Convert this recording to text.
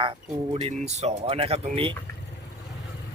ภูดินสอนะครับตรงนี้